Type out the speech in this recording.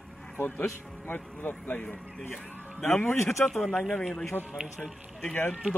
Fontos, majd leírom. Igen. De amúgy a csatornánk nevében is ott van, úgyhogy... Igen, tudom.